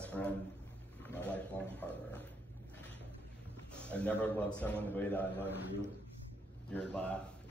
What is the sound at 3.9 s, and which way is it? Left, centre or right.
A man's voice, centre.